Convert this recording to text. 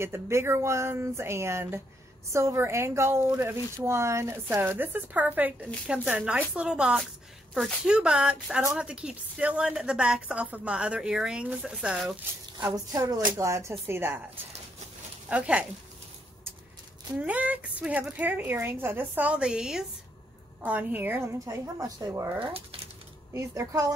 Get the bigger ones and silver and gold of each one. So this is perfect. And it comes in a nice little box for $2. I don't have to keep stealing the backs off of my other earrings. So I was totally glad to see that. Okay. Next, we have a pair of earrings. I just saw these on here. Let me tell you how much they were. These, they're calling